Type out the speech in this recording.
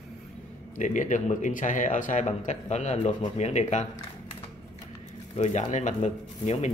Để biết được mực inside hay outside bằng cách đó là lột một miếng đề can rồi dán lên mặt mực. Nếu mình